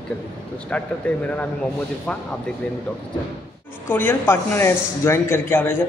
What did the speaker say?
कर देना। तो स्टार्ट करते हैं। मेरा नाम है मोहम्मद इरफान, आप देख रहे हैं talk channel. Courier partner apps join करके આવે છે।